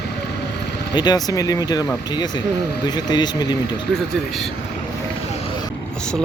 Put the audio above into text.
এটা হচ্ছে মিলিমিটারের মাপ, ঠিক আছে? 230 মিলিমিটার। 230। আসসালামু।